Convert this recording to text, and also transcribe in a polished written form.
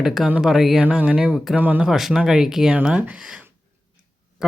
എടുക്കാമെന്ന് പറയുകയാണ്. അങ്ങനെ വിക്രം വന്ന് ഭക്ഷണം കഴിക്കുകയാണ്.